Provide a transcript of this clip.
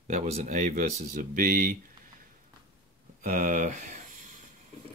That was an A versus a B.